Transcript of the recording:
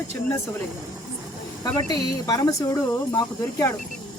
చిన్న శివలింగం. కాబట్టి పరమశివుడు మాకు దొరికాడు.